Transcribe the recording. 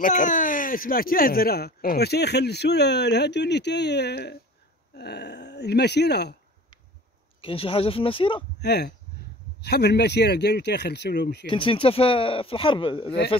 سمعتي هضره واش تيخلصوا لهادو اللي المسيرة. كاين شي حاجة في المسيرة؟ آه، صحاب المسيرة قالوا تيخلصوا لهم شي. كنتي انت في الحرب.